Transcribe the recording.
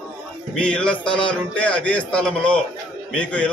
మీ ఇళ్ల స్థలాలుంటే అదే స్థలంలో మీకు.